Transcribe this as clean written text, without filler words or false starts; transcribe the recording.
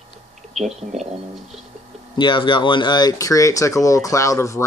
Justin got one of those. Yeah, I've got one. It creates like a little cloud of